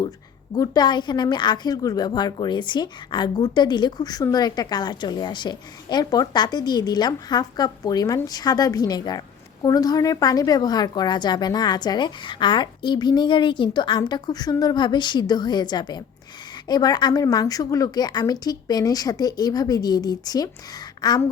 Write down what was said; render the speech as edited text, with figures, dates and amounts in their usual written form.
গুড়টা এখানে আমি আখের গুড় ব্যবহার করেছি, আর গুড়টা দিলে খুব সুন্দর একটা কালার চলে আসে। এরপর তাতে দিয়ে দিলাম হাফ কাপ পরিমাণ সাদা ভিনেগার। কোনো ধরনের পানি ব্যবহার করা যাবে না আচারে, আর এই ভিনেগারেই কিন্তু আমটা খুব সুন্দরভাবে সিদ্ধ হয়ে যাবে। এবার আমের মাংসগুলোকে আমি ঠিক প্যানের সাথে এইভাবে দিয়ে দিচ্ছি। আম।